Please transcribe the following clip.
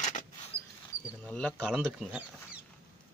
இதை நல்லா கலந்துக்குங்க.